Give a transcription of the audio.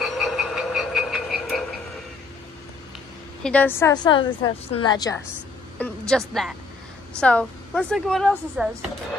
He does sound other stuff than that, just that. So let's look at what else it says.